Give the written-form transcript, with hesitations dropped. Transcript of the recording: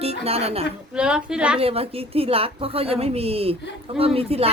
กิ๊กนะนั่นน่ะ เหรอที่รัก เขาเรียกว่ากิ๊กที่รัก เพราะเขายังไม่มี เขาก็มีที่รัก